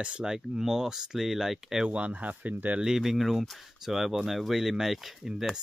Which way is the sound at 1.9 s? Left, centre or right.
Right.